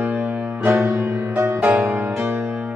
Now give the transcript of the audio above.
(no speech)